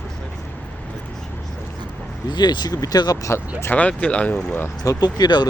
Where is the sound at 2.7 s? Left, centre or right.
Left.